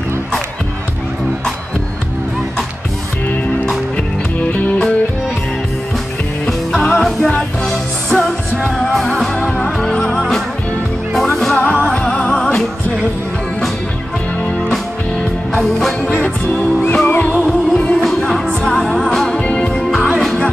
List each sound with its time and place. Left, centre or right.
3.6 s music: left
6.8 s music: centre
10.0 s music: centre
11.9 s music: centre
15.5 s music: centre
16.1 s music: left
17.5 s music: centre